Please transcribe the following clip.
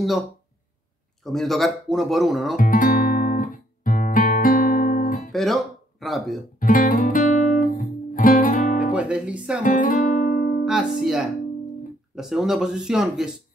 Conviene tocar uno por uno, ¿no? Pero rápido. Después deslizamos hacia la segunda posición, que es